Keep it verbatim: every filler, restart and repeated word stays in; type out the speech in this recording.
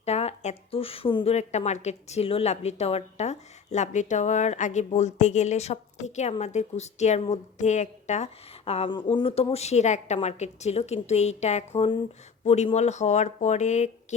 এত সুন্দর একটা মার্কেট ছিল লাভলি টাওয়ারটা। লাভলি টাওয়ার আগে বলতে গেলে সব থেকে আমাদের কুষ্টিয়ার মধ্যে একটা অন্যতম সেরা একটা মার্কেট ছিল, কিন্তু এইটা এখন পরিমল হওয়ার পরে।